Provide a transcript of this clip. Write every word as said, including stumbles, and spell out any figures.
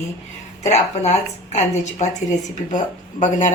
तर आपण आज कांद्याची पाती रेसिपी ब बघणार.